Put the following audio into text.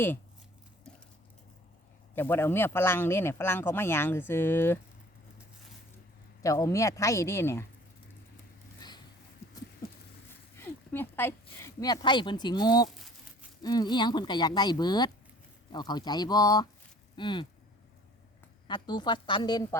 เจ้าบ่ได้เอาเมียฝรั่งเด้เนี่ย ฝรั่งเขามาย่างซื่อๆ เจ้าเอาเมียไทยเด้เนี่ย เมียไทย เมียไทยเพิ่นสิงก อีหยังเพิ่นก็อยากได้เบิด เจ้าเข้าใจบ่ Hast du verstanden?